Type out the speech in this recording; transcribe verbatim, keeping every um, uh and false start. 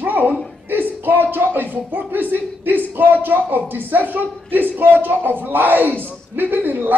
Throne this culture of hypocrisy, this culture of deception, this culture of lies, living in lies.